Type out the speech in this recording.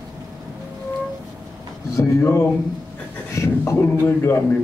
זה יום שכל רגע.